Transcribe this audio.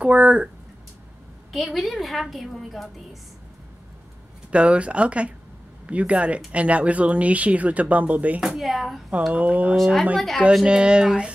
Squirt. Gabe, we didn't even have Gabe when we got these. Those, okay. You got it. And that was little Nishi's with the bumblebee. Yeah. Oh, my goodness.